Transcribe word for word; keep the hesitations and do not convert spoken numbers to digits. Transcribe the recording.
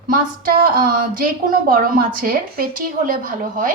মাছটা যে কোনো বড় মাছের পেটি হলে ভালো হয়।